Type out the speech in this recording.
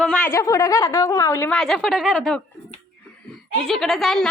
माझ्या पुढं घरात बघ माऊली, माझ्या पुढं घरात बघ. मी जिकडे जाईल ना.